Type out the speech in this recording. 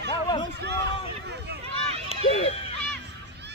No score.